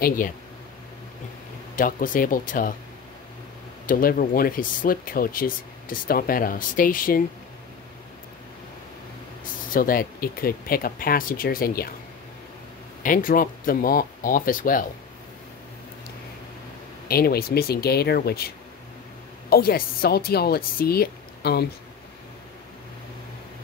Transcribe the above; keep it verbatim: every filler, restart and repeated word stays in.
And yeah, Duck was able to deliver one of his slip coaches to stop at a station so that it could pick up passengers and yeah, and drop them off as well. Anyways, Missing Gator, which, oh yes, Salty All at Sea, um,